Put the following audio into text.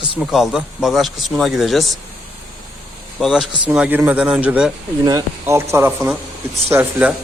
Kısmı kaldı. Bagaj kısmına gideceğiz. Bagaj kısmına girmeden önce de yine alt tarafını ütü selfle.